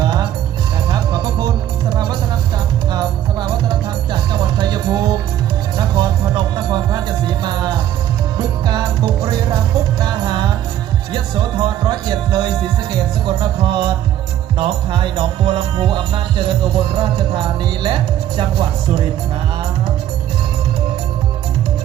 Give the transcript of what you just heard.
อนะครับ ขอบพระคุณสภาวัฒนธรรมจากจังหวัดชัยภูมิ นครพนม นครราชสีมา บึงกาฬ บุรีรัมย์ มุกดาหาร ยโสธร ร้อยเอ็ด เลย ศรีสะเกษ สกลนคร หนองคาย หนองบัวลำภู อำนาจเจริญ อุบลราชธานี และจังหวัดสุรินทร์ครับ